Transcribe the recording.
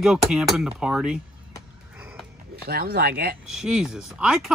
Go camping to party. Sounds like it. Jesus, I come.